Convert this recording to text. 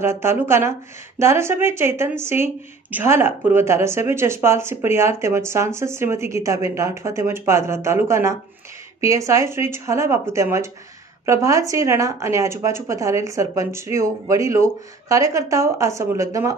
તાલુકાના ધારાસભ્ય ચૈતનસિંહ ઝાલા, પૂર્વ ધારાસભ્ય જસપાલસિંહ પડિયાર તેમજ સાંસદ શ્રીમતી ગીતાબેન રાઠવા તેમજ પાદરા તાલુકાના પીએસઆઈ શ્રી ઝાલા બાપુ તેમજ પ્રભાતસિંહ રણા અને આજુબાજુ પધારેલ સરપંચશ્રીઓ, વડીલો, કાર્યકર્તાઓ આ સમૂહ લગ્નમાં.